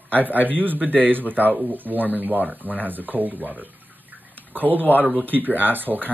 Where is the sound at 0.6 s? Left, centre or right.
Right.